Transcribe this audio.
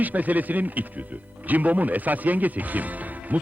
Meselesinin iç yüzü. Cimbom'un esas yengesi kim?